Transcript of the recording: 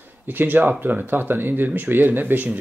2. Abdülhamit tahttan indirilmiş ve yerine 5.